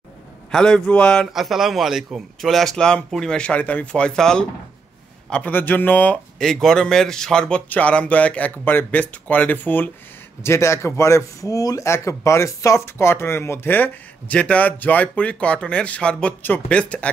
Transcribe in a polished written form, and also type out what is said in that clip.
Hello everyone, আসসালামু আলাইকুম। চলে আসলাম পূর্ণিমার শাড়িতে, আমি ফয়সাল। আপনাদের জন্য এই গরমের সর্বোচ্চ আরামদায়ক একবারে best quality full, যেটা একেবারে ফুল একেবারে সফট কটনের মধ্যে, যেটা জয়পুরি কটনের সর্বোচ্চ বেস্ট।